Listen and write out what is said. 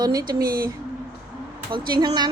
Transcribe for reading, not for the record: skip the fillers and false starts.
นนี้จะมี ของจริงทั้งนั้น